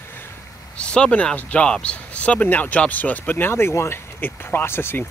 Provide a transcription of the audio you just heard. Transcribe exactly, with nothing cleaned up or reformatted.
Subbing out jobs, subbing out jobs to us, but now they want a processing.